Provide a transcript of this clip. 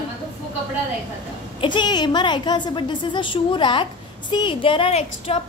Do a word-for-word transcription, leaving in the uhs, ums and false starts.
તો કપડા રાખ્યા હતા. એટલે એમાં રાખ્યા હશે, but this is a shoe rack. See, there are extra.